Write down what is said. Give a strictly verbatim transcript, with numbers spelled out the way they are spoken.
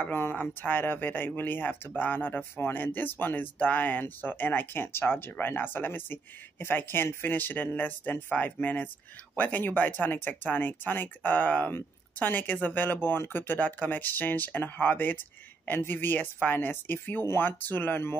I'm tired of it. I really have to buy another phone, and this one is dying, so and I can't charge it right now. So let me see if I can finish it in less than five minutes. Where can you buy Tonic Tectonic? Tonic, um, Tonic is available on crypto dot com exchange and Hobbit and V V S Finance. If you want to learn more.